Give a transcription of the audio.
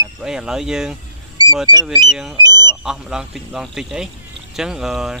ព្រោះអីឥឡូវយើងមើលទៅវារៀងអស់ម្ដងតិចម្ដងតិចអីអញ្ចឹង។